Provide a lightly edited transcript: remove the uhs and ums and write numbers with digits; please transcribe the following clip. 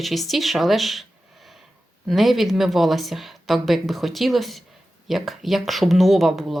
Чистіша, але ж не відмивалася так би, як би хотілося, як щоб нова була.